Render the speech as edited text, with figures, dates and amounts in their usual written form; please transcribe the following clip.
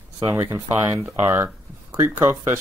So then we can find our creep coefficient.